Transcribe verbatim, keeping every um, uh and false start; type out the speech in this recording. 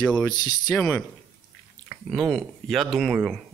Делать системы. Ну, я думаю,